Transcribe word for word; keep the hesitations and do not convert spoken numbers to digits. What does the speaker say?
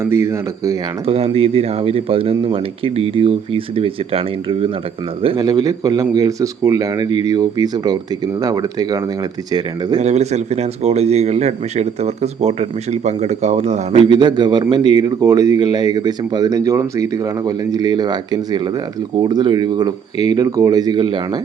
തീയതി നടക്കുകയാണ്. മുപ്പതാം തീയതി രാവിലെ പതിനൊന്ന് മണിക്ക് ഡി ഡി ഓഫീസിൽ വെച്ചിട്ടാണ് ഇന്റർവ്യൂ നടക്കുന്നത്. നിലവിൽ കൊല്ലം ഗേൾസ് സ്കൂളിലാണ് D D office പ്രവർത്തിക്കുന്നത്. അവിടത്തേക്കാണ് നിങ്ങൾ എത്തിച്ചേരേണ്ടത്. നിലവിൽ സെൽഫ് ഫിനാൻസ് കോളേജുകളിൽ അഡ്മിഷൻ എടുത്തവർക്ക് സ്പോട്ട് അഡ്മിഷനിൽ പങ്കെടുക്കാവുന്നതാണ്. വിവിധ ഗവൺമെന്റ് എയ്ഡഡ് കോളേജുകളിലായി ഏകദേശം പതിനഞ്ചോളം സീറ്റുകളാണ് കൊല്ലം ജില്ലയിലെ വാക്കൻസി ഉള്ളത്. അതിൽ കൂടുതൽ ഒഴിവുകളും എയ്ഡഡ് കോളേജുകളിലാണ്.